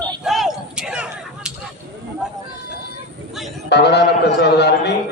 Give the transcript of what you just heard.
పగడాల ప్రసాద్ గారిని.